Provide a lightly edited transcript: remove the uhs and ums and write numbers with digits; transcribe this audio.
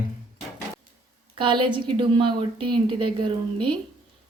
కాలేజీకి డుమ్మా కొట్టి ఇంటి దగ్గర ఉండి.